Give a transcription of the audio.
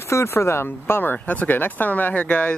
Food for them. Bummer. That's okay. Next time I'm out here, guys,